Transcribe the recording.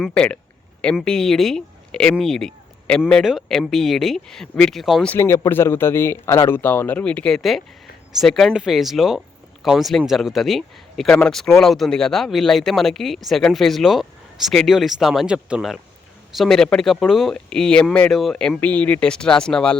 MPEd, MPEd, MEd, MEd, MPEd వీటికి counselling ఎప్పుడు జరుగుతుంది అని అడుగుతా ఉన్నారు. వీటికైతే సెకండ్ ఫేజ్లో కౌన్సిలింగ్ జరుగుతుంది. ఇక్కడ మనకు స్క్రోల్ అవుతుంది కదా, వీళ్ళైతే మనకి సెకండ్ ఫేజ్లో స్కెడ్యూల్ ఇస్తామని చెప్తున్నారు. సో మీరు ఎప్పటికప్పుడు ఈ MEd, MPEd test రాసిన వాళ్ళ.